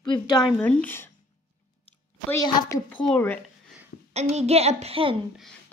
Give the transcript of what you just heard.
With diamonds, but you have to pour it, and you get a pen.